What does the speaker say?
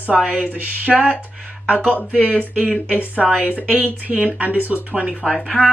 Size shirt. I got this in a size 18 and this was £25.